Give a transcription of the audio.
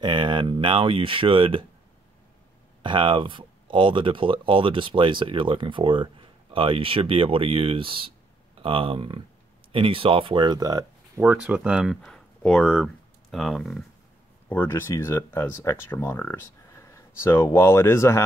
And now you should have all the displays that you're looking for. You should be able to use any software that works with them, or just use it as extra monitors. So while it is a